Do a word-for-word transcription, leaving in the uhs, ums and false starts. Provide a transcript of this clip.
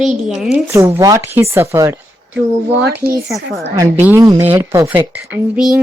Obedience through what he suffered through what he suffered and being made perfect. And being.